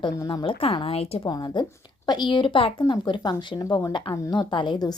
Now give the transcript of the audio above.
ഒന്ന് നമ്മൾ കാണാനായിട്ട് പോണത്. അപ്പോൾ ഈ ഒരു പാക്ക് നമുക്കൊരു ഫംഗ്ഷന് പോകേണ്ട അന്നോ തലേ ദിവസം.